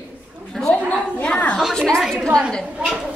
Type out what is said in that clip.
No, no. Yeah. How much space did you put in then?